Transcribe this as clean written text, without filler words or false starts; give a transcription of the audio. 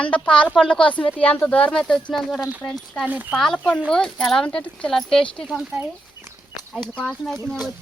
అంటే పాల పండ్ల కోసం అయితే ఎంత దూరం అయితే వచ్చినాం చూడండి ఫ్రెండ్స్. కానీ పాల పండ్లు ఎలా ఉంటాయి, చాలా టేస్టీగా ఉంటాయి. వాటి కోసం అయితే మేము.